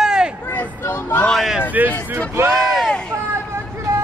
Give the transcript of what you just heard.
Bristol Myers is to blame!